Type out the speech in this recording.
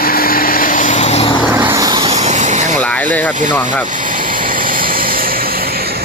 ยังหลายเลยครับพี่น้องครับ